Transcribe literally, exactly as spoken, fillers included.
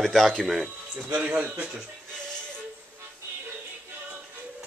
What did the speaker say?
It documented. It's better you have the pictures.